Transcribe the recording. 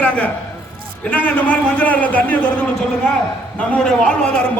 என்னங்க இந்த மாதிரி மஞ்சளாறுல தண்ணியை திறந்து விட சொல்லுங்க, நம்மளுடைய வாழ்வாதாரம்.